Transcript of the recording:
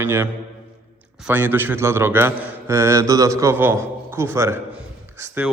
Fajnie doświetla drogę. Dodatkowo kufer z tyłu.